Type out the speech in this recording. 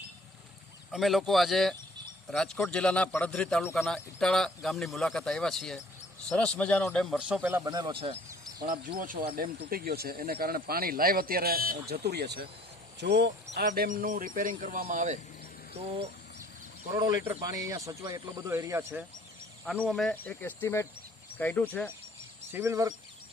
અમે લોકો આજે રાજકોટ જિલ્લાના પડધરી તાલુકાના ઇટાળા ગામની મુલાકાત આવ્યા છીએ. સરસ મજાનો ડેમ વર્ષો પહેલાં બનેલો છે, પણ આપ જુઓ છો, આ ડેમ તૂટી ગયો છે. એને કારણે પાણી લાઈવ અત્યારે જતું રહે છે. જો આ ડેમનું રિપેરિંગ કરવામાં આવે તો કરોડો લીટર પાણી અહીંયા સચવાય એટલો બધો એરિયા છે. આનું અમે એક એસ્ટિમેટ કાઢ્યું છે. Civil work.